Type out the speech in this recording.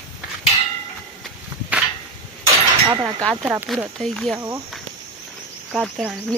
આપણા કાતરા પૂરા થઈ ગયા હો. કાતરા.